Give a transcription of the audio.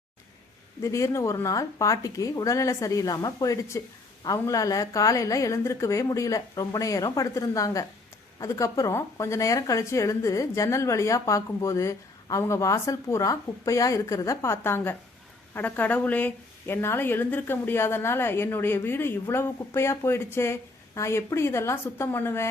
திடீர்னு ஒரு நாள் பாட்டிக்கு உடல்நிலை சரியில்லாமல் போயிடுச்சு. அவங்களால காலையில் எழுந்திருக்கவே முடியல. ரொம்ப நேரம் படுத்திருந்தாங்க. அதுக்கப்புறம் கொஞ்ச நேரம் கழிச்சு எழுந்து ஜன்னல் வழியாக பார்க்கும்போது அவங்க வாசல் பூரா குப்பையாக இருக்கிறத பார்த்தாங்க. அட கடவுளே, என்னால் எழுந்திருக்க முடியாதனால என்னுடைய வீடு இவ்வளவு குப்பையாக போயிடுச்சே, நான் எப்படி இதெல்லாம் சுத்தம் பண்ணுவேன்?